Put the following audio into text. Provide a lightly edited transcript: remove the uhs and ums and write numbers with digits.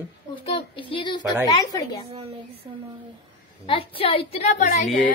उसका, इसलिए तो उसका पैंट फट गया। अच्छा इतना बड़ा। इसलिए।